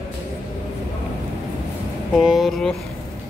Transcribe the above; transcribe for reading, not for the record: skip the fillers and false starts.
और।